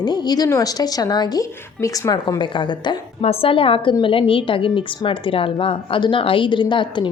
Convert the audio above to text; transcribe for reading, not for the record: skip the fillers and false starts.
ಇದನ್ನು ಅಷ್ಟೇ ಚೆನ್ನಾಗಿ ಮಿಕ್ಸ್ ಮಾಡ್ಕೊಬೇಕಾಗತ್ತೆ. ಮಸಾಲೆ ಹಾಕಿದ್ಮೇಲೆ ನೀಟಾಗಿ ಮಿಕ್ಸ್ ಮಾಡ್ತೀರಾ ಅಲ್ವಾ, ಅದನ್ನು 5ರಿಂದ 10 ನಿಮಿಷ.